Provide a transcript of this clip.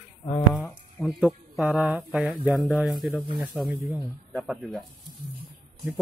Untuk para kayak janda yang tidak punya suami juga nggak? Dapat juga. Ini.